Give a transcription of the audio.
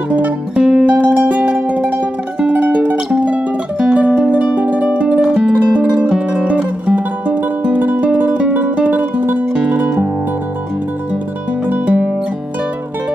(no speech)